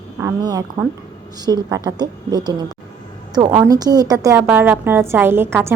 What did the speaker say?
আমি এখন শিলপাটাতে বেটে নেব। তো অনেকে এটাতে আবার আপনারা চাইলে কাঁচা